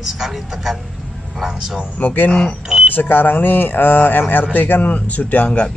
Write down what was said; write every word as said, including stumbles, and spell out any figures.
Sekali tekan langsung. Mungkin sekarang nih eh, M R T kan sudah nggak.